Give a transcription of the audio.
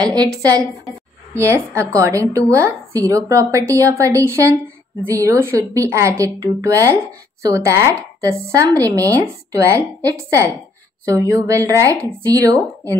Itself. Yes, according to a zero property of addition, 0 should be added to 12 so that the sum remains 12 itself. So you will write 0 in